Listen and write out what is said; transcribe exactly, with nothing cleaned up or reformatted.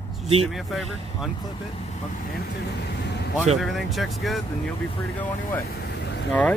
The So just do me a favor, unclip it, hand it to me. As long as So, everything checks good, then you'll be free to go on your way. all right.